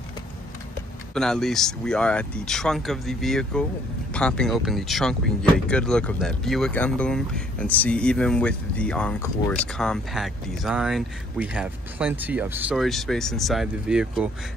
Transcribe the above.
But not least, we are at the trunk of the vehicle. Popping open the trunk, we can get a good look of that Buick emblem and see, even with the Encore's compact design, we have plenty of storage space inside the vehicle.